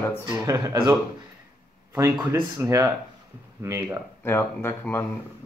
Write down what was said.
Dazu. Also von den Kulissen her mega. Ja, da kann man.